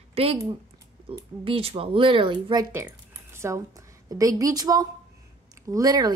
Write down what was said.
Big beach ball, literally right there. So the big beach ball, literally.